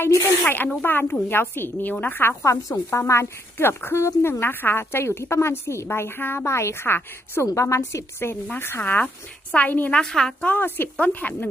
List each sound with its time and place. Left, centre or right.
0.0 s a woman's voice: left
0.4 s a woman's voice: left
2.4 s a woman's voice: left
7.4 s a woman's voice: left
10.0 s a woman's voice: centre
10.4 s a woman's voice: left